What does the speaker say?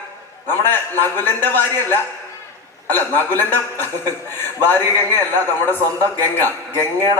നമ്മുടെ നകുലന്റെ ഭാര്യയല്ല, അല്ല നകുലന്റെ ഭാര്യ ഗംഗയല്ല, നമ്മുടെ സ്വന്തം ഗംഗ. ഗംഗയുടെ.